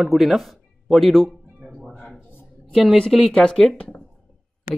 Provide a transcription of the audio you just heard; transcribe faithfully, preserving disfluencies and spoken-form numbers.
Good enough, what do you do? You can basically cascade.